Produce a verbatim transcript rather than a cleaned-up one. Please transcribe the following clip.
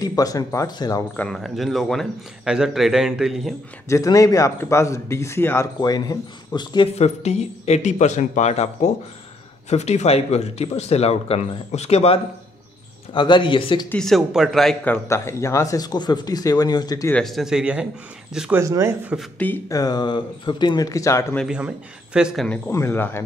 Percent part sell out करना है। जिन लोगों ने as a trader entry ली है, जितने भी आपके पास D C R coin है उसके fifty eighty percent part आपको fifty five U S D T पर सेल आउट करना है। उसके बाद अगर ये सिक्सटी से ऊपर ट्राई करता है, यहाँ से इसको fifty seven U S D T resistance area है, जिसको इसमें fifty fifteen minute के चार्ट में भी हमें फेस करने को मिल रहा है।